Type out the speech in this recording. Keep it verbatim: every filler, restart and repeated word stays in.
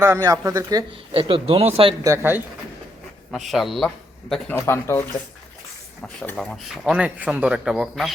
আমি আপনাদেরকে একটু দোনো সাইড দেখাই। মাশাআল্লাহ, দেখেন ওখানটাও দেখ, মাশাআল্লাহ মাশাআল্লাহ, অনেক সুন্দর একটা বকনা।